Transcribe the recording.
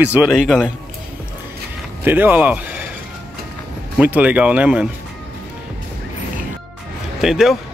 Visor aí, galera. Entendeu? Olha lá, ó. Muito legal, né, mano? Entendeu?